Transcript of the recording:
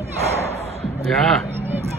Yeah.